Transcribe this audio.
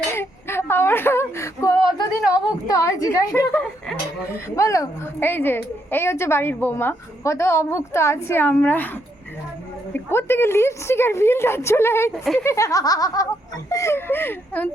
আমরা কতদিন অভুক্ত আছি, তাই না বলো? এই যে এই হচ্ছে বাড়ির বৌমা, কত অভুক্ত আছি আমরা। কোত্থেকে লিপস্টিকের ফিল্টার চলে এসেছে।